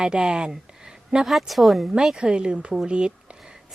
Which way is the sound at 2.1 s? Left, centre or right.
Centre.